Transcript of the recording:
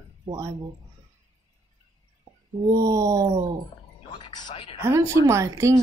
What eyeball? Whoa. You look excited. I haven't seen my thing.